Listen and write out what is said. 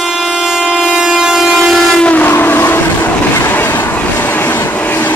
(no speech)